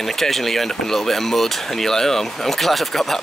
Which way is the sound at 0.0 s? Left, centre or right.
Centre.